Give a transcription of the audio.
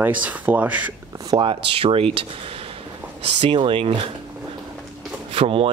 Nice flush, flat, straight ceiling from one